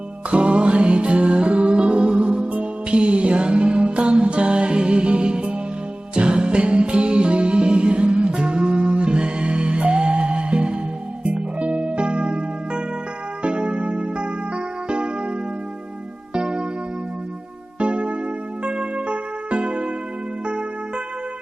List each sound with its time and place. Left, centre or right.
0.3 s music: right
16.3 s music: right
17.7 s music: right